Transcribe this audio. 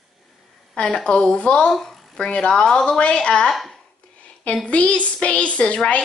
An oval, bring it all the way up. In these spaces right